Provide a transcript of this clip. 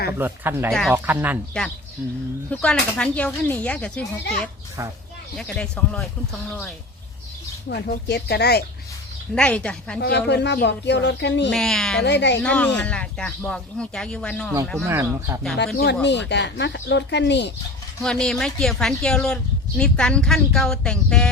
กับรถคันไหน จ้ะ ออกคันนั่น จ้ะ อืม คือก่อนน่ะกับพันเกี่ยวคันนี้ยายก็ซื้อ67 ครับ ยายก็ได้200คูณ200 งวด67ก็ได้ ได้จ้ะพันเกี่ยว เพราะว่าเพิ่นมาบอกเกี่ยวรถคันนี้ แม่ ก็เลยได้คันนี้ น้องนั่นล่ะจ้ะบอกฮู้จักอยู่ว่าน้อง น้องกุมารเนาะครับ จ้ะ บัดงวดนี้ก็มารถคันนี้ งวดนี้มาเกี่ยวพันเกี่ยวรถนิสสันคันเก่าแต่งแต่